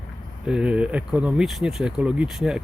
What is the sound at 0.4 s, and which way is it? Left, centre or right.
Speech, centre.